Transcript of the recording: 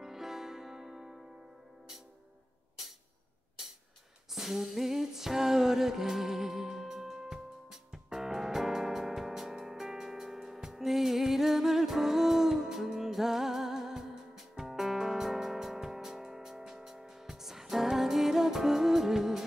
숨이 차오르게 네 이름을 부른다. 사랑이라 부른.